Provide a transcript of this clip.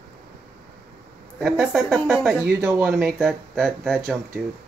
You don't want to make that jump, dude.